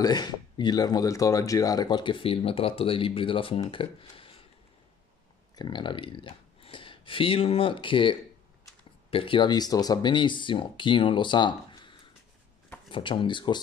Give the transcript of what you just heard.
Guillermo del Toro a girare qualche film tratto dai libri della Funke. Che meraviglia. Film che per chi l'ha visto lo sa benissimo, chi non lo sa, facciamo un discorso.